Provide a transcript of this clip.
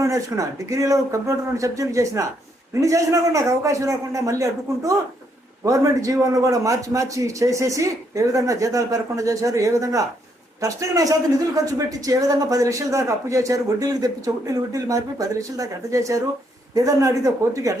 నేర్చుకున్నా, డిగ్రీలో కంప్యూటర్ 2 సబ్జెక్టులు చేసిన, ఇన్ని చేసినా కూడా నాకు అవకాశం రాకుండా మళ్ళీ అడ్డుకుంటూ గవర్నమెంట్ జీవోలను కూడా మార్చి మార్చి చేసేసి ఏ విధంగా జీతాలు పెరగకుండా చేశారు, ఏ విధంగా ట్రస్ట్కి నా చేత నిధులు ఖర్చు పెట్టించి ఏ విధంగా 10 లక్షల దాకా అప్పు చేశారు, వడ్డీలకు తెప్పించి వడ్డీలు మార్పి 10 లక్షల దాకా ఎంత చేశారు, ఏదన్నా అడిగితే కోర్టుకి.